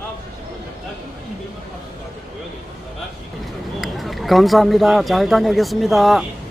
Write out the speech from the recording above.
감사합니다. 잘 다녀오겠습니다.